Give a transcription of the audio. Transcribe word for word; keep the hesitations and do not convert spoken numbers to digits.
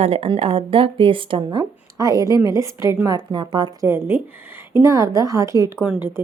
ಅಂದರೆ ಅರ್ಧ ಪೇಸ್ಟನ್ನು ಆ ಎಲೆ ಮೇಲೆ ಸ್ಪ್ರೆಡ್ ಮಾಡ್ತೀನಿ ಆ ಪಾತ್ರೆಯಲ್ಲಿ. ಇನ್ನು ಅರ್ಧ ಹಾಗೆ ಇಟ್ಕೊಂಡಿರ್ತೀನಿ.